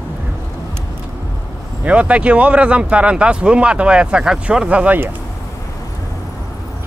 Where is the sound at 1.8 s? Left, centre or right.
Centre.